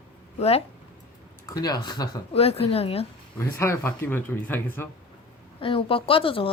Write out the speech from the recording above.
왜? 그냥. 왜 그냥이야? 왜 사람이 바뀌면 좀 이상해서? 아니, 오빠 과도 좋아.